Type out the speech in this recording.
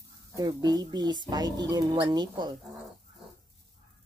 Their baby is fighting in one nipple.